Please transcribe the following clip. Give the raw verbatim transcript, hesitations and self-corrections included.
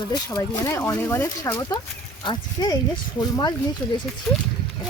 আপনাদের সবাইকে জানাই অনেক অনেক স্বাগত। আজকে এই যে শোল মাছ নিয়ে চলে এসেছি।